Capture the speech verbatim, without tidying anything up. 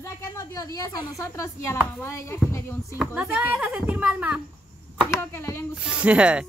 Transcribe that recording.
O sea que nos dio diez a nosotros y a la mamá de Jackie le dio un cinco. No te vayas a sentir mal, ma. Dijo que le habían gustado.